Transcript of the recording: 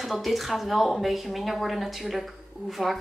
Dat dit gaat wel een beetje minder worden natuurlijk hoe vaker.